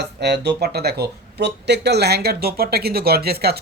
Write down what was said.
দোপাট্টা দেখো, প্রত্যেকটা লেহেঙ্গার দোপাট্টা কিন্তু গর্জিয়াস কাজ।